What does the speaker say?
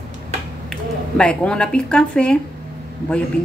Vaya, con un lápiz café voy a pintar.